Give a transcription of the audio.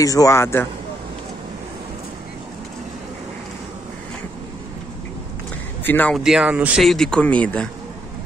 Feijoada. Final de ano cheio de comida.